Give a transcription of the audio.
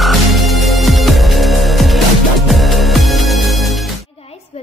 Guys,